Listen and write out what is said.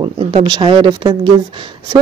انت مش عارف تنجز. سواء.